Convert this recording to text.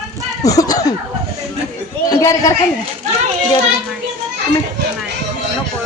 गार गार खाल्ली. तुम्ही?